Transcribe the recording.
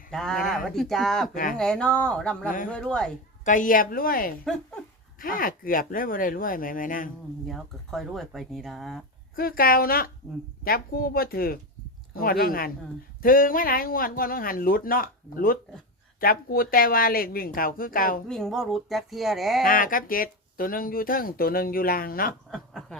จ้าสวัสดีจ้า เป็นยังไงเนาะร่ำร่ำรวยรวย ก็เหยียบรวยข้าเกือบเลยบ่ได้รวยไหมแม่นาง เดี๋ยวก็ค่อยรวยไปนี่ละ คือเก่าเนาะ อืม จับคู่บ่ถืองวดว่างหัน อืม ถือมาหลายงวดงวดว่างหันหลุดเนาะหลุด จับคู่แต่ว่าเลขวิ่งเก่าคือเก่า วิ่งบ่รุดจักเทียแล้ว 5 กับ 7ตัวหนึ่งอยู่เทิงตัวหนึ่งอยู่ล่างเนาะ ค่